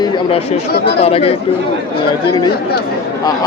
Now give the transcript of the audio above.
আমরা শেষ করবো, তার আগে একটু জেনে নিই।